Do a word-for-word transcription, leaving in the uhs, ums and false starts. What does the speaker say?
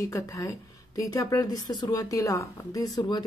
कथा आहे. तर इथे आपल्याला दिसतं सुरुवातीला, अगदी सुरुवातीला.